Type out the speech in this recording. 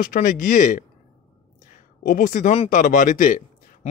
অনুষ্ঠানে গিয়ে উপস্থিত হন তার বাড়িতে।